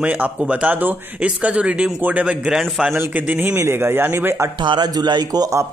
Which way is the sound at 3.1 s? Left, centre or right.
Right.